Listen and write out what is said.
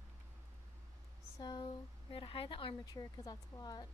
So we're gonna hide the armature because that's a lot.